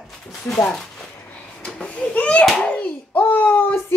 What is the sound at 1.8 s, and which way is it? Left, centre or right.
Speech, left.